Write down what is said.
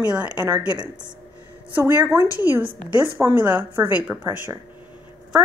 And our givens. So we are going to use this formula for vapor pressure.